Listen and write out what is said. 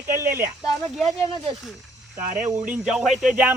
કરી લે લ્યા. તો અમે ઘેર જઈને જશું. તારે ઉડીને જવું હોય તો જા.